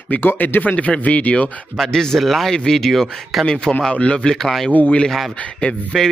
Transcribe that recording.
We got a different, different video, but this is a live video coming from our lovely client who really have a very